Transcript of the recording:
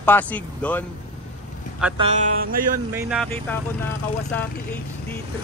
Pasig doon. At ngayon may nakita ko na Kawasaki HD.